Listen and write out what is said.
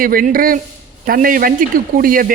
வென்று தன்னை வஞ்சிக்கக்கூடிய.